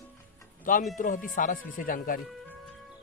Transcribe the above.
તો આ મિત્રો હતી સારસ વિશે જાણકારી.